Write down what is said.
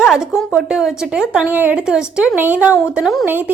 அதுக்கும் பொட்டு வச்சுட்டு தனியாக எடுத்து வச்சுட்டு நெய் தான் ஊற்றணும். நெய்.